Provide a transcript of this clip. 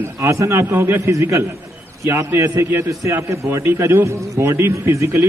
आसन आपका हो गया फिजिकल, कि आपने ऐसे किया तो इससे आपके बॉडी का जो बॉडी फिजिकली।